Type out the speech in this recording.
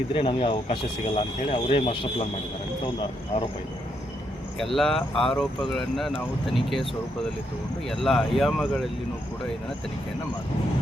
ಇದ್ದರೆ ನಮಗೆ ಅವಕಾಶ ಸಿಗಲ್ಲ ಅಂತೇಳಿ ಅವರೇ ಮಾಸ್ಟರ್ ಪ್ಲಾನ್ ಮಾಡಿದ್ದಾರೆ ಅಂತ ಒಂದು ಆರೋಪ ಇದೆ. ಎಲ್ಲ ಆರೋಪಗಳನ್ನು ನಾವು ತನಿಖೆಯ ಸ್ವರೂಪದಲ್ಲಿ ತಗೊಂಡು ಎಲ್ಲ ಆಯಾಮಗಳಲ್ಲಿಯೂ ಕೂಡ ಇದನ್ನು ತನಿಖೆಯನ್ನು ಮಾಡ್ತೀವಿ.